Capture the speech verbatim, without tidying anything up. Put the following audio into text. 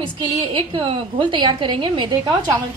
इसके लिए एक घोल तैयार करेंगे मैदे का और चावल।